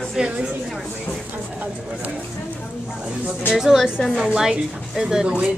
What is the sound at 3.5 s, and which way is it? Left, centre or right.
Speech, centre.